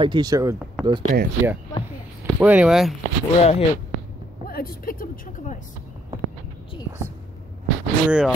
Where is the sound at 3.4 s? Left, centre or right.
Left.